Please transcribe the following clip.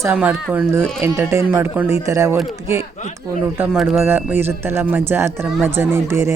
ಮಾಡಿಕೊಂಡು, ಎಂಟರ್ಟೈನ್ ಮಾಡಿಕೊಂಡು, ಈ ಥರ ಒಟ್ಟಿಗೆ ಕುತ್ಕೊಂಡು ಊಟ ಮಾಡುವಾಗ ಇರುತ್ತಲ್ಲ ಮಜಾ, ಆ ಥರ ಮಜಾನೇ ಬೇರೆ.